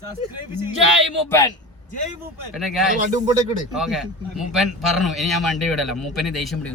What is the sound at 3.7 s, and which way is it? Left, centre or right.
A man's voice, centre.